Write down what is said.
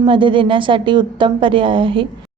मध्ये देण्यासाठी उत्तम पर्याय आहे.